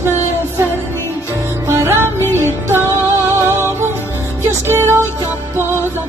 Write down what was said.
Με φέρνει παραμιλητό μου, πιο σκληρό κι από.